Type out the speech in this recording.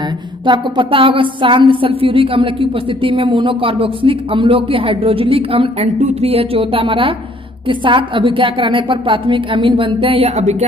है। तो आपको पता होगा सांद्र सल्फ्यूरिक अम्ल की उपस्थिति में मोनोकार्बोक्सिलिक अम्लों के हाइड्रोजलिक अम्ल N23H होता है हमारा के साथ अभिक्रिया कराने पर प्राथमिक अमीन बनते हैं। यह अभिक्रिया।